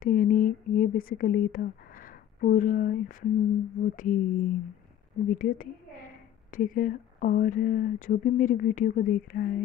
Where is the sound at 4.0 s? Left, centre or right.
Left.